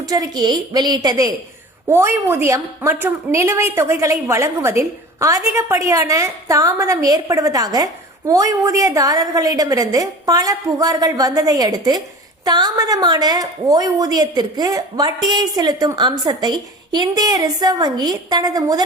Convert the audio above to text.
சுற்றறிக்கையை வெளியிட்டது. ஓய்வூதியம் மற்றும் நிலுவைத் தொகைகளை வழங்குவதில் அதிகப்படியான தாமதம் ஏற்படுவதாக ஓய்வூதியதாரர்களிடமிருந்து பல புகார்கள் வந்ததை அடுத்து தாமதமான ஓய்வூதியத்திற்கு வட்டியை செலுத்தும் அம்சத்தை இந்திய ரிசர்வ் வங்கி தனது முதல்